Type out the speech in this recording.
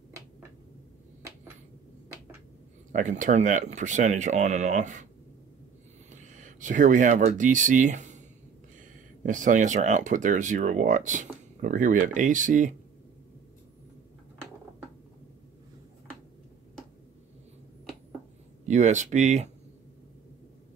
I can turn that percentage on and off. So here we have our DC. It's telling us our output there is 0 watts. Over here we have AC, USB,